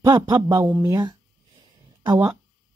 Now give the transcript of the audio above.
Papa Bawumia, our.